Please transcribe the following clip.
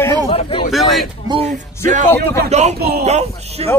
Move. Billy, move. Get out. Don't shoot.